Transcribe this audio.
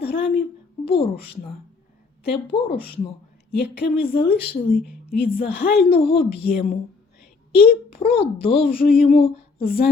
Грамів борошна. Те борошно, яке ми залишили від загального об'єму. І продовжуємо.